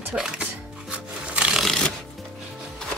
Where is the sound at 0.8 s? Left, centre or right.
Centre.